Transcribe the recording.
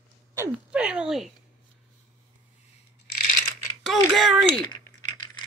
And family! Go, Gary!